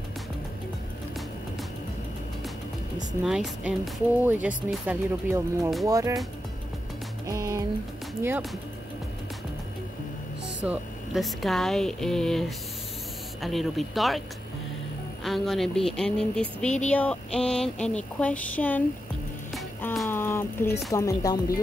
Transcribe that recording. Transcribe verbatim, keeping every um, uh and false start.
It's nice and full. It just needs a little bit of more water. And yep. So the sky is a little bit dark. I'm gonna be ending this video, and any question, uh, please comment down below.